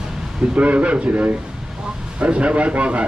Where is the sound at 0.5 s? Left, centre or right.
Right.